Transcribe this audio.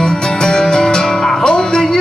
I hope that you.